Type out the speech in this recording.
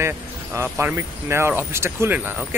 Permit নেওয়ার অফিসটা খুলে না। ওকে।